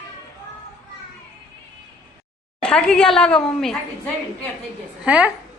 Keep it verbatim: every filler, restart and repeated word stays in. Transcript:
થાકી ગયા લાગો મમ્મી. હે?